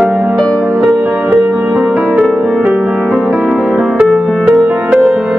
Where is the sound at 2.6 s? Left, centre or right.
Centre.